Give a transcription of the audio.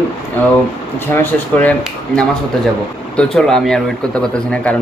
সেমাই শেষ করে নামাজ পড়তে যাব। তো চলো, আমি আর ওয়েট করতে পারতেছি না, কারণ।